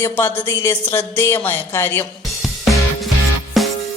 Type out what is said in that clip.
പദ്ധതിയിലെ ശ്രദ്ധേയമായ കാര്യം.